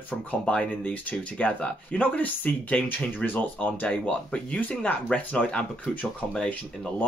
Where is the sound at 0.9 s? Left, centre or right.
Left.